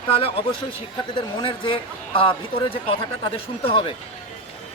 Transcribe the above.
তাহলে অবশ্যই শিক্ষার্থীদের মনের যে ভিতরে যে কথাটা তাদের শুনতে হবে।